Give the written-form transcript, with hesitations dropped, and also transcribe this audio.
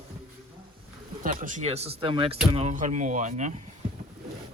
Також є система екстреного гальмування.